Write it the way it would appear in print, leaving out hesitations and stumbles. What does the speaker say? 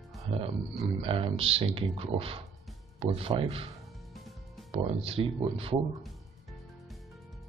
I'm thinking of 0.5, 0.3, 0.4.